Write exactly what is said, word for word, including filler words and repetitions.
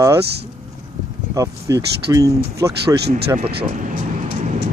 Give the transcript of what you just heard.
Of the extreme fluctuation temperature.